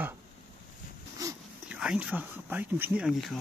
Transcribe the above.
Die einfache Bike im Schnee eingegraben.